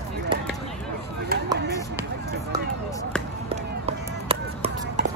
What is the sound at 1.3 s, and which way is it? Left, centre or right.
Chop, right.